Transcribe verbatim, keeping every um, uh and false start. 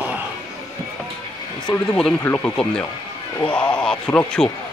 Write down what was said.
Solid 모드는 별로 볼 거 없네요. 와, 브라키오.